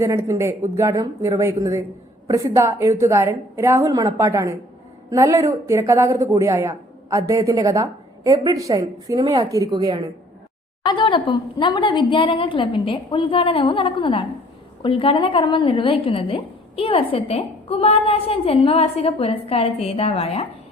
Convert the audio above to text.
വിതരണത്തിന്റെ ഉദ്ഘാടനം നിർവഹിക്കുന്നത് പ്രസിദ്ധ എഴുത്തുകാരൻ രാഹുൽ മണപ്പാട്ടാണ്. നല്ലൊരു തിരക്കഥാകൃത്ത് കൂടിയായ അദ്ദേഹത്തിന്റെ കഥ എബ്രിഡ് ഷൈൻ സിനിമയാക്കിയിരിക്കുകയാണ്. അതോടൊപ്പം നമ്മുടെ വിദ്യാരംഗ ക്ലബിന്റെ ഉദ്ഘാടനവും നടക്കുന്നതാണ്. ഉദ്ഘാടന കർമ്മം നിർവഹിക്കുന്നത് ഈ വർഷത്തെ കുമാരനാശാൻ ജന്മവാർഷിക പുരസ്കാര ജേതാവായ